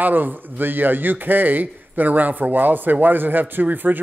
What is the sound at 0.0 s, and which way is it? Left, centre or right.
A man's voice, right.